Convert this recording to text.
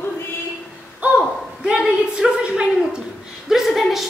Oh, gerade jetzt rufe ich meine Mutter. Grüße deine.